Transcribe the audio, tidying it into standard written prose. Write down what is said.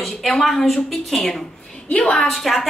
É um arranjo pequeno. E eu acho que é até